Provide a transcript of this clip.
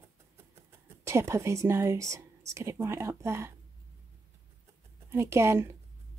Tip of his nose. Let's get it right up there. And again,